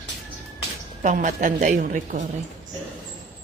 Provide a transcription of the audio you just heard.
Pang matanda yung Ricoré.